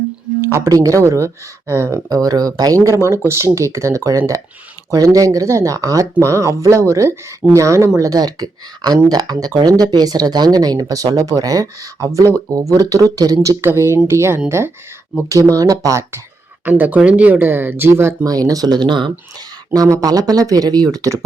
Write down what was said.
அப்படிங்கிற ஒரு பயங்கரமான கொஸ்டின் கேட்குது அந்த குழந்தை. குழந்தைங்கிறது அந்த ஆத்மா அவ்வளோ ஒரு ஞானம் உள்ளதாக இருக்குது. அந்த அந்த குழந்தை பேசுகிறதாங்க நான் இப்போ சொல்ல போகிறேன். அவ்வளோ ஒவ்வொருத்தரும் தெரிஞ்சிக்க வேண்டிய அந்த முக்கியமான பார்ட். அந்த குழந்தையோட ஜீவாத்மா என்ன சொல்லுதுன்னா, நாம் பல பல பிறவி எடுத்திருப்போம்.